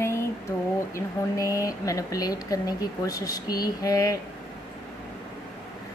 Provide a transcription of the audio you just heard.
तो इन्होंने मैनिपुलेट करने की कोशिश की है।